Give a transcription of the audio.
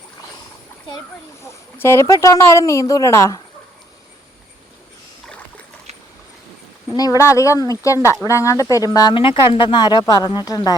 ചെരുപ്പിട്ടോണ്ടാരും നീന്തൂലടാ. പിന്നെ ഇവിടെ അധികം നിൽക്കണ്ട. ഇവിടെ അങ്ങാണ്ട് പെരുമ്പാമ്പിനെ കണ്ടെന്ന് ആരോ പറഞ്ഞിട്ടുണ്ടായിരുന്നു.